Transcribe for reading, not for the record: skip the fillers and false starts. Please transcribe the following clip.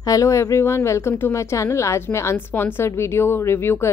Hello everyone, welcome to my channel. आज मैं अनस्पॉन्सर्ड video review कर